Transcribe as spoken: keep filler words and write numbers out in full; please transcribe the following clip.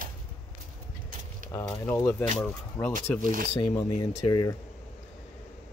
Uh, and all of them are relatively the same on the interior.